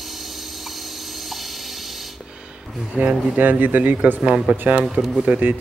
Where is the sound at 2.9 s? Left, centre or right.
Right.